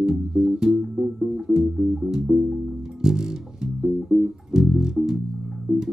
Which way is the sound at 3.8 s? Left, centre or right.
Centre.